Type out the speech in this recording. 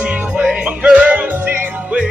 My girl, see the way.